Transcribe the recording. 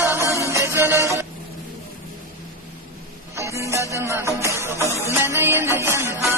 Gecələr dadıma, mənə yenə.